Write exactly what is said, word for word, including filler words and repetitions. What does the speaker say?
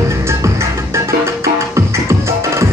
(no speech)